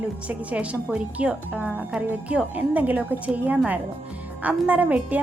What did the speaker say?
ഉച്ചയ്ക്ക് ശേഷം പൊരിക്കുകയോ കറി വയ്ക്കുകയോ എന്തെങ്കിലുമൊക്കെ ചെയ്യാമെന്നായിരുന്നു. അന്നേരം വെട്ടിയ.